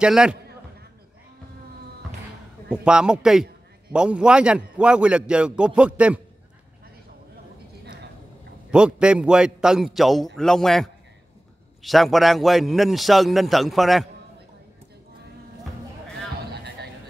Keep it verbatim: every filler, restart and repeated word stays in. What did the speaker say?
Lên. Một pha móc kỳ, bóng quá nhanh, quá quy lực của Phước Tiêm. Phước Tiêm quê Tân Trụ, Long An. Sang Phan Rang quê Ninh Sơn, Ninh Thuận, Phan Rang.